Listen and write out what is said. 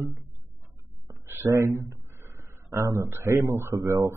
Zijn aan het hemelgewelf.